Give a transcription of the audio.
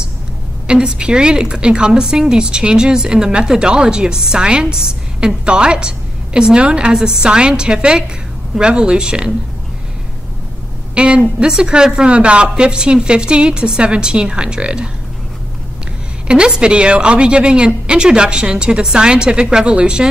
And this period encompassing these changes in the methodology of science and thought is known as the Scientific Revolution. And this occurred from about 1550 to 1700. In this video, I'll be giving an introduction to the Scientific Revolution.